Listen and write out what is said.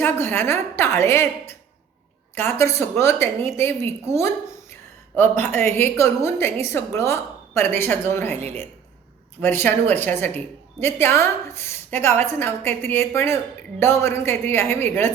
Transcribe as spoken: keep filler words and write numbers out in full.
घरांना टाळे आहेत. का तर सगळं त्यांनी ते विकून भा हे करून त्यांनी सगळं परदेशात जाऊन राहिलेले आहेत वर्षानुवर्षासाठी. म्हणजे त्या त्या गावाचं नाव काहीतरी आहे, पण डवरून काहीतरी आहे वेगळंच.